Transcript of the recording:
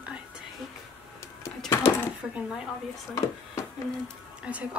I turn on my freaking light, obviously, and then I take